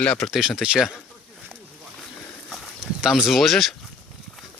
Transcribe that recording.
Практично тече. Там звозиш?